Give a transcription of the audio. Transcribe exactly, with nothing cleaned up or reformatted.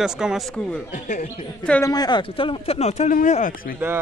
Just come to school. Tell them why you ask me. Tell them, tell, no, tell them why you ask me.